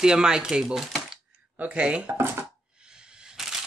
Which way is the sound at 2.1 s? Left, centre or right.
Right.